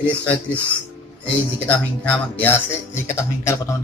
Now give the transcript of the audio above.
30, 36 এই যিকেইটা সংখ্যা আমাক দিয়া আছে, এইকেইটা সংখ্যাৰ প্ৰথমতে।